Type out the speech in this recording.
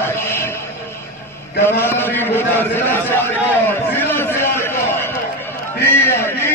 कमालुद्दीन गुजर, जिला सियालकोट, जिला सियालकोट।